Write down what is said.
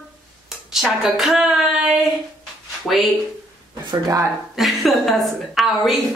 Chaka Khan. Wait, I forgot. Aretha.